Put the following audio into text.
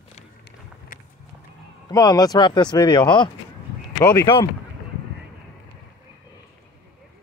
Come on, let's wrap this video, huh? Goldie, come.